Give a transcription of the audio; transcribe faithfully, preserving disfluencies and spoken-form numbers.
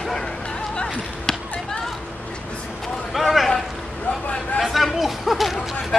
As I move.